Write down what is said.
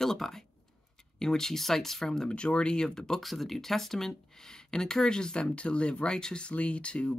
Philippi, in which he cites from the majority of the books of the New Testament and encourages them to live righteously, to